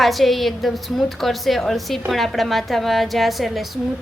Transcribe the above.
છે એ એકદમ સ્મૂથ કરશે. અળસી પણ આપણા માથામાં જશે એટલે સ્મૂથ.